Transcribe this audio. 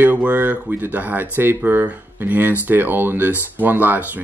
Work, we did the high taper, enhanced it all in this one live stream.